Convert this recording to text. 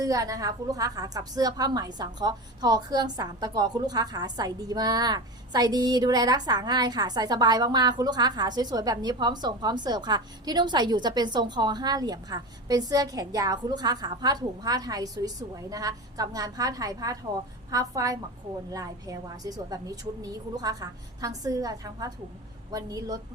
สื้อนะคะ คุณลูกค้าขากับเสื้อผ้าไหมสังเคราะห์ทอเครื่องสามตะกอคุณลูกค้าขาใส่ดีมาก ใส่ดีดูแลรักษาง่ายค่ะ ใส่สบายมากๆคุณลูกค้าขาสวยๆแบบนี้พร้อมส่งพร้อมเสิร์ฟค่ะ ที่นุ่มใส่อยู่จะเป็นทรงคอห้าเหลี่ยมค่ะ เป็นเสื้อแขนยาวคุณลูกค้าขาผ้าถุงผ้าไทยสวยๆนะคะ กับงานผ้าไทยผ้าทอผ้าฝ้ายหมักโคนลายแพรวาสวยๆแบบนี้ชุดนี้คุณลูกค้าขาทั้งเสื้อทั้งผ้าถุงวันนี้ลด